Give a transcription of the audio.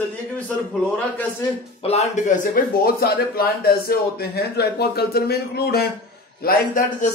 चलिए कि sir flora कैसे, प्लांट कैसे। भाई बहुत सारे प्लांट ऐसे होते हैं जो एक्वाकल्चर में इंक्लूड हैं, लाइक that.